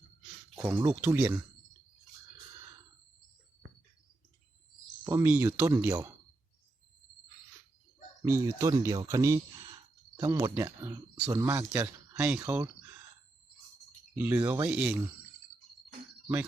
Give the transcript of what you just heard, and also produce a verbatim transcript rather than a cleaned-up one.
ของลูกทุเรียน เพราะมีอยู่ต้นเดียว มีอยู่ต้นเดียว คราวนี้ ทั้งหมดเนี่ย ส่วนมากจะให้เขา เหลือไว้เอง ไม่